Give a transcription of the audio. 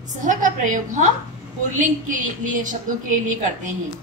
सह का प्रयोग हम पुल्लिंग के लिए शब्दों के लिए करते हैं।